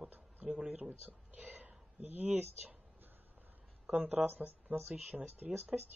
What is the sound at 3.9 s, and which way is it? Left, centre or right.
Speech, right.